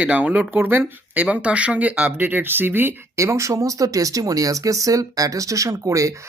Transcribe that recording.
Download করবেন এবং তার সঙ্গে আপডেটেড সিভি এবং সমস্ত টেস্টিমোনিয়ালসকে সেলফ অ্যাটেস্টেশন করে।